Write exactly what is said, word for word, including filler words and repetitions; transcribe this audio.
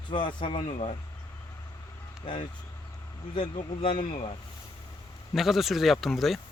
Mutfağı, salonu var. Yani güzel bir kullanımı var. Ne kadar sürede yaptın burayı?